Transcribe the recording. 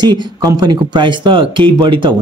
कम्पनीको प्राइस त केही बढी त।